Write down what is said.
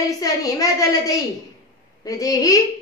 لسانه ماذا لديه؟ لديه.